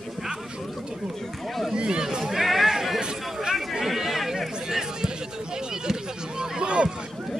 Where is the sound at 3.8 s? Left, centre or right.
Centre.